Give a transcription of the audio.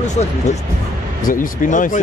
Does it used to be nice?